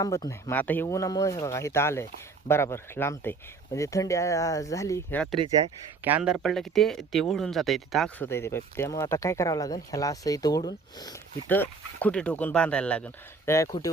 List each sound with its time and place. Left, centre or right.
0.0 s speech: centre